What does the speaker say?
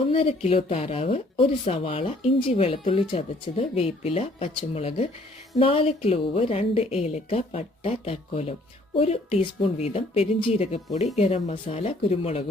1.5 kilo താറാവ്, ഒരു സവാള, ഇഞ്ചി വെളുത്തുള്ളി ചതച്ചത്, വേപ്പില, പച്ചമുളക്, 4 ക്ലോവ്, 2 ഏലക്ക, പട്ട, തക്കോലം, 1 ടീസ്പൂൺ വീതം പെരുംജീരകപ്പൊടി, ഗരം മസാല, കുരുമുളക്.